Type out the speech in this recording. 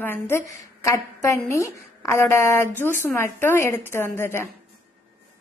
வந்து கட் பண்ணி அதோட ஜூஸ் மட்டும் எடுத்துட்டு வந்துடுறேன்.